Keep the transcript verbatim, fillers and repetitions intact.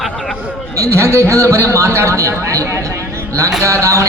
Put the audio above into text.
ನಿನ್ ಹೆಂಗೈತಿ ಅಂದ್ರೆ ಬರೀ ಮಾತಾಡ್ತಿ. ಲಂಗ ದಾವಣಿ.